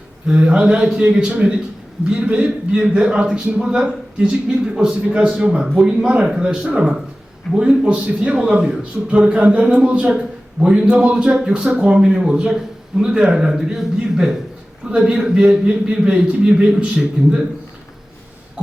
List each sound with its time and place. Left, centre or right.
0.3 s a man's voice: centre
1.0 s a man's voice: right